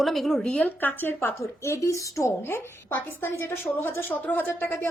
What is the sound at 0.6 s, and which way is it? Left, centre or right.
Speech, left.